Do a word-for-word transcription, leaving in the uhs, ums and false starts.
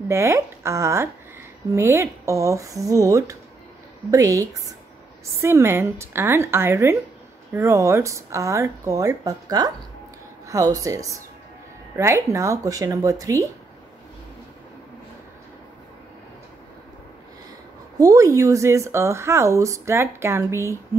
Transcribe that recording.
That are made of wood, bricks, cement and iron rods are called Pakka houses. Right now, question number three. Who uses a house that can be